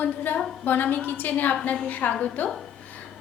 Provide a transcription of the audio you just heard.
বন্ধুরা, বনামি কিচেনে আপনাদের স্বাগত।